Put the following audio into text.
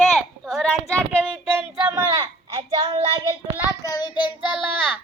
थोरांच्या कवितेंचा मळा, याच्याहून लागेल तुला कवितेंचा लळा.